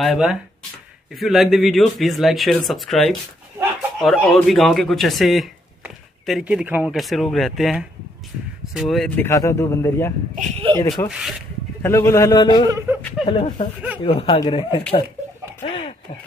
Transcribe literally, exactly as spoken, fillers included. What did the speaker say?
Bye bye. If you like the video please like share and subscribe. और और भी गांव के कुछ ऐसे तरीके दिखाऊंगा कैसे लोग रहते हैं। सो, दिखाता हूँ दो बंदरिया, ये देखो, हेलो बोलो, hello hello hello, ये भाग रहे हैं।